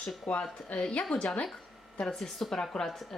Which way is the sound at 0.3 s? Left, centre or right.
Left.